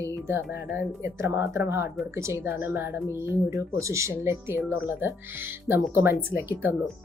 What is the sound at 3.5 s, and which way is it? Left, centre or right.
Speech, right.